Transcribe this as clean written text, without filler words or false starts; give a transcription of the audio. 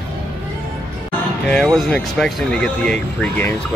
Okay, I wasn't expecting to get the 8 free games, but